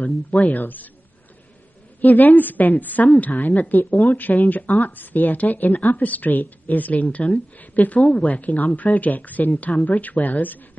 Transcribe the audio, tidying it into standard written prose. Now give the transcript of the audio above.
Wales. He then spent some time at the All Change Arts Theatre in Upper Street, Islington, before working on projects in Tunbridge Wells.